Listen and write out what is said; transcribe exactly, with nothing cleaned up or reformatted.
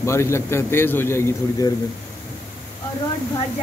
बारिश लगता है तेज़ हो जाएगी थोड़ी देर में। और रोड भर।